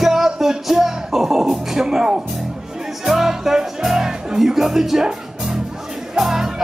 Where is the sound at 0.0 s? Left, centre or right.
Centre.